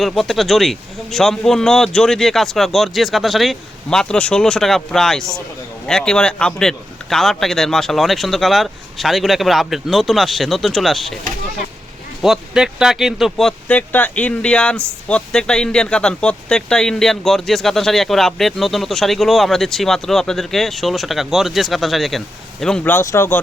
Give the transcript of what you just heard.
প্রত্যেকটা জরি, সম্পূর্ণ জরি দিয়ে কাজ করা গর্জিয়াস কাতান শাড়ি, মাত্র 1600 টাকা প্রাইস। একেবারে আপডেট। কালারটাকে দেখেন, মাশাআল্লাহ অনেক সুন্দর কালার। শাড়িগুলো একেবারে আপডেট, নতুন আসছে, নতুন চলে আসছে। প্রত্যেকটা কিন্তু, প্রত্যেকটা ইন্ডিয়ান কাতান, প্রত্যেকটা ইন্ডিয়ান গর্জিয়াস কাতান শাড়ি একেবারে আপডেট, নতুন নতুন শাড়িগুলো আমরা দিচ্ছি মাত্র আপনাদেরকে 1600 টাকা। গর্জিয়াস কাতান শাড়ি দেখেন, এবং ব্লাউজটাও।